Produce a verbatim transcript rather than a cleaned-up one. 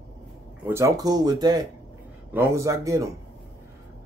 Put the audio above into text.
Which I'm cool with that, long as I get them.